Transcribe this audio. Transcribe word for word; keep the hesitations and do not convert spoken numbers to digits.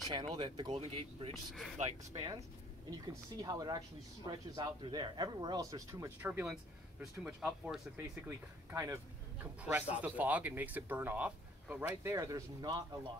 Channel that the Golden Gate Bridge like spans, and you can see how it actually stretches out through there. Everywhere else, there's too much turbulence, there's too much upforce that basically kind of compresses the fog and makes it burn off. But right there, there's not a lot.